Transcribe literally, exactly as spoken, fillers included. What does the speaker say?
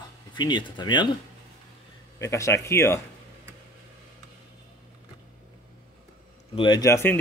Infinita, tá vendo? Vai encaixar aqui, ó. O L E D já acendeu.